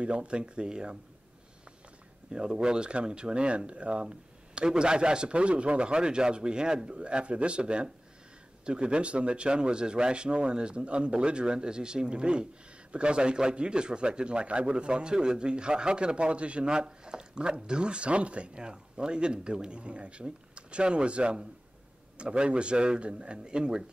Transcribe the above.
We don't think the world is coming to an end. It was, I suppose, it was one of the harder jobs we had after this event to convince them that Chun was as rational and as unbelligerent as he seemed to be. Because I think, like you just reflected, and like I would have thought too, how can a politician not do something? Yeah. Well, he didn't do anything, actually. Chun was a very reserved and inward.